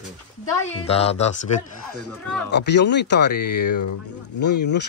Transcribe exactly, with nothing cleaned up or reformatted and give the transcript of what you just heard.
Da, e... Da, da, se vede. A, el nu-i tare, nu-i, nu.